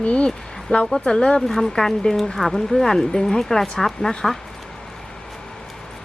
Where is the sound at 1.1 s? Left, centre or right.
Left.